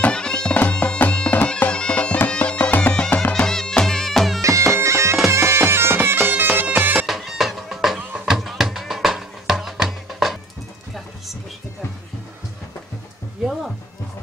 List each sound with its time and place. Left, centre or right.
0.0 s music: centre
1.7 s bagpipes: centre
3.1 s music: left
3.4 s music: centre
4.4 s bagpipes: right
7.1 s music: centre